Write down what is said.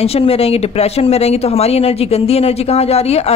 Tension में रहेंगे, depression में रहेंगे, तो हमारी एनर्जी, गंदी एनर्जी कहाँ जा रही है?